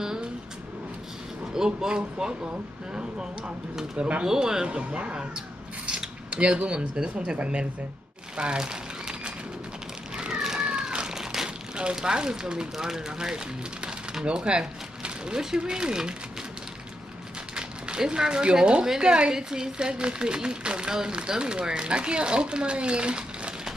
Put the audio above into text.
Oh, boy, fuck off. The blue one is the bomb. Yeah, the blue one is good. This one tastes like medicine. 5. Oh, 5 is gonna be gone in a heartbeat. Okay. What you mean? It's not gonna take a minute, 15 seconds to eat from those gummy worms. I can't open mine.